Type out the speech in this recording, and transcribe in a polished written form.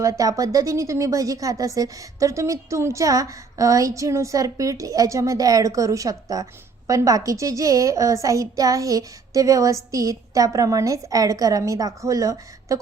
त्या पद्धतीने तुम्ही भजी खात असेल तर तुम्ही तुमच्या इच्छेनुसार पीठ याच्यामध्ये ॲड करू शकता, पण बाकीचे जे साहित्य आहे ते व्यवस्थित त्याप्रमाणेच ॲड करा. मी दाखवलं तर.